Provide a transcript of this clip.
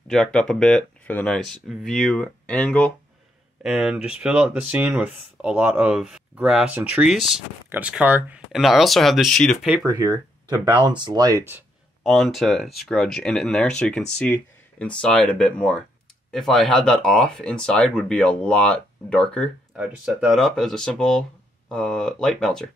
Jacked up a bit for the nice view angle, and just filled out the scene with a lot of grass and trees. Got his car, and I also have this sheet of paper here to balance light onto Scrudge and in there so you can see inside a bit more. If I had that off, inside would be a lot darker. I just set that up as a simple light bouncer.